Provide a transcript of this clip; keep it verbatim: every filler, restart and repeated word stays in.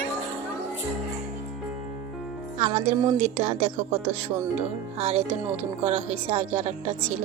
আমাদের মন্দিরটা দেখো কত সুন্দর, আর এত নতুন করা হয়েছে, আগে আর একটা ছিল।